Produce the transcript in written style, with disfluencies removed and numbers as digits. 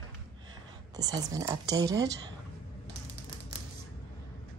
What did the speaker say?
This has been updated.